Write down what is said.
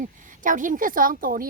เจ้าถิ่นคือสองตัวนี้